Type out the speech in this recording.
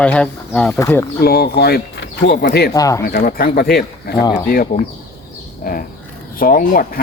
ไปทั้งประเทศ รอคอยทั่วประเทศนะครับว่าทั้งประเทศนะครับ FC ครับผม สองงวด